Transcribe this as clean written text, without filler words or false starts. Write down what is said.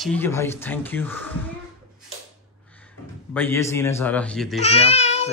ठीक है भाई, thank you भाई। ये सीन है सारा, ये देख लिया।